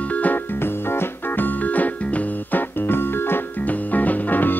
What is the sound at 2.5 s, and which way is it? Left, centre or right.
Music, left.